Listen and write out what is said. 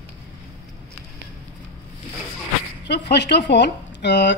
So first of all,